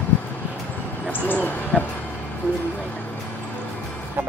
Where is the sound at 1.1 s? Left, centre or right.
Left.